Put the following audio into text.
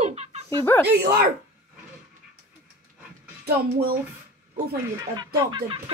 Hey, bro. There you are! Dumb wolf. Go find your adopted.